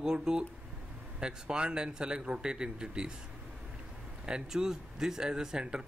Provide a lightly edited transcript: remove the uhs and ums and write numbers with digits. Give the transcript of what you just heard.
Go to expand and select rotate entities and choose this as a center.